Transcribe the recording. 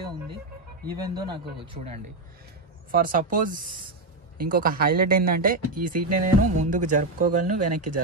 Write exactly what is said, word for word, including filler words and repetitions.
ఉంది. Even though నాకు చూడండి, ఫర్ సపోజ్ ఇంకొక హైలైట్ ఏంటంటే ఈ సీట్ని నేను ముందుకు జరుపుకోగలను, వెనక్కి.